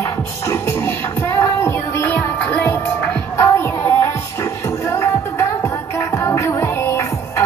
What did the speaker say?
Tell 'em you be out late. Oh yeah. Pull up the bumper, cut off the waist.